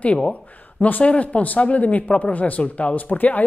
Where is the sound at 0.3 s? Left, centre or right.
Left.